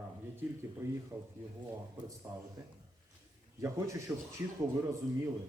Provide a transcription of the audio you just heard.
Я тільки приїхав його представити. Я хочу, щоб чітко ви розуміли.